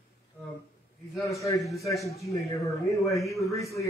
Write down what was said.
He's not a stranger to this section, but you may never heard of him. Anyway, he was recently